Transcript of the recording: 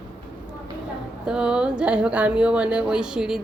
তো যাই হোক, আমিও মানে ওই সিঁড়ি।